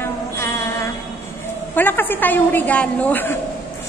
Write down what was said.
Wala kasi tayong regalo.